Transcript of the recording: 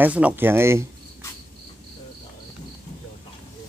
ស្នុកជាងអី។